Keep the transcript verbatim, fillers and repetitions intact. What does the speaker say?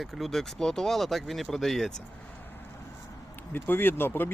Як люди експлуатували, так він і продається. Відповідно, пробіг.